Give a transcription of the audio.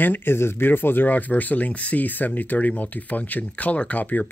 And is this beautiful Xerox VersaLink C7030 multifunction color copier.